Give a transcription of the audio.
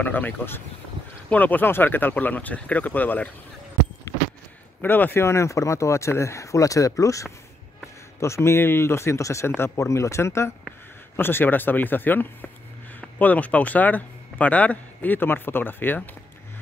Panorámicos. Bueno, pues vamos a ver qué tal por la noche. Creo que puede valer. Grabación en formato HD, Full HD Plus, 2260 x 1080. No sé si habrá estabilización. Podemos pausar, parar y tomar fotografía.